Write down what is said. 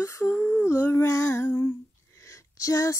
Fool around. Just.